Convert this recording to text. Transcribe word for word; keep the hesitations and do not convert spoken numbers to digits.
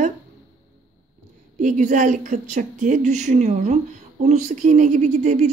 Bir güzellik katacak diye düşünüyorum. Onu sık iğne gibi gidebilir.